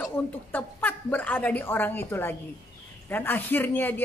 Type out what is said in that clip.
Untuk tepat berada di orang itu lagi. Dan akhirnya dia